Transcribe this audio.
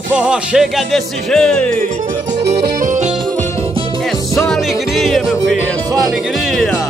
Forró chega desse jeito. É só alegria, meu filho, é só alegria.